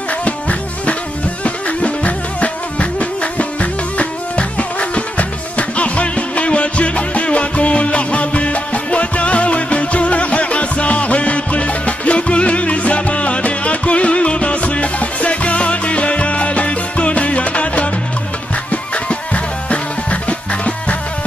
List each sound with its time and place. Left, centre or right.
0.2 s music: left